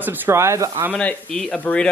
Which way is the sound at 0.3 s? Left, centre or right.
Right.